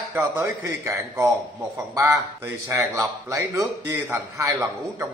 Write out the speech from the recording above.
Cho tới khi cạn còn 1/3 thì sàng lọc lấy nước chia thành 2 lần uống trong.